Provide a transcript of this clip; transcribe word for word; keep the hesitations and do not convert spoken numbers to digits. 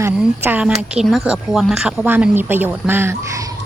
จะมากินมะเขือพวงนะคะ เพราะว่ามันมีประโยชน์มาก